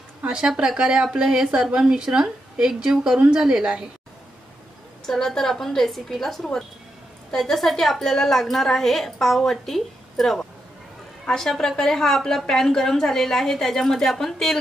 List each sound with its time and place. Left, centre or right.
0.2 s a woman's voice: centre
5.0 s a woman's voice: centre